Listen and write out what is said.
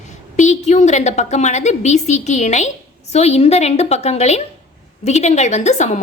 PQங்கிற இந்த பக்கமானது BCக்கு இணை. ஸோ இந்த ரெண்டு பக்கங்களின் விகிதங்கள் வந்து சமமாக.